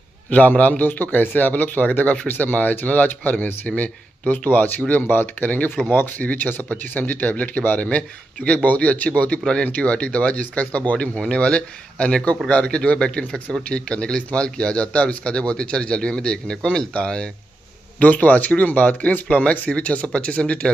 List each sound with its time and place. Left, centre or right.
0.3 s a man's voice: left
13.3 s speech: centre
13.7 s a man's voice: left
17.9 s a man's voice: left